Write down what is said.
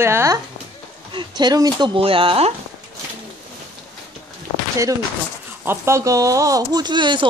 뭐야? 제롬이 또 뭐야? 제롬이 또 아빠가 호주에서.